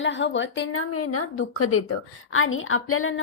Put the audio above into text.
हवं ते न मिळणं दुःख देतं आणि आपल्याला न.